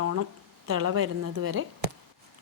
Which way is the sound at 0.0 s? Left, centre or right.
Right.